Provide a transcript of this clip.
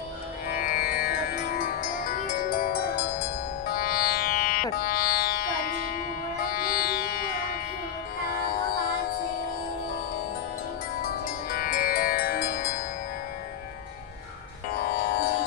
करी मूळ निर्मूळ घेता भवाचे.